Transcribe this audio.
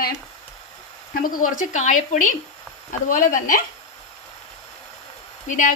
നമുക്ക് കുറച്ച് കായപ്പൊടിയും അതുപോലെ തന്നെ വിനാഗിരി.